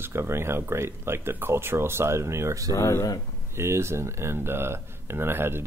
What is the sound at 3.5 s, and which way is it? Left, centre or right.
Speech, right.